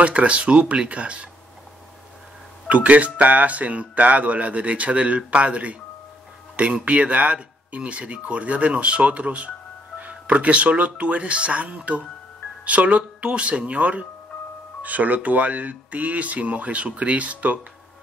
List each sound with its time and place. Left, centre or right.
0.0 s speech: right
2.7 s speech: right